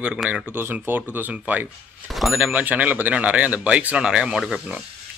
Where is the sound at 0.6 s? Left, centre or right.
Right.